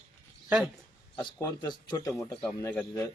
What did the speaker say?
काय? असं कोणतं छोटं मोठं काम नाही का तिथं?